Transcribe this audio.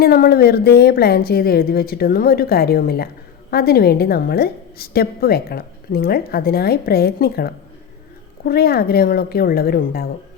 നമ്മൾ വെറുതെ പ്ലാൻ ചെയ്ത് എഴുതി വെച്ചിട്ടൊന്നും ഒരു കാര്യവുമില്ല. അതിനുവേണ്ടി നമ്മൾ സ്റ്റെപ്പ് വെക്കണം. നിങ്ങൾ അതിനായി പ്രയത്നിക്കണം. കുറേ ആഗ്രഹങ്ങളൊക്കെ ഉള്ളവരുണ്ടാകും.